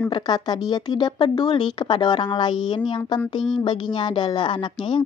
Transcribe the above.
Berkata dia tidak peduli kepada orang lain, yang penting baginya adalah anaknya yang